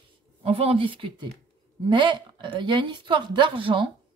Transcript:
On va en discuter. Mais il y a une histoire d'argent.